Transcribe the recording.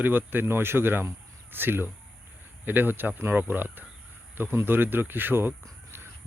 পরিবর্তে 900 গ্রাম ছিল, এটাই হচ্ছে আপনার অপরাধ। তখন দরিদ্র কৃষক।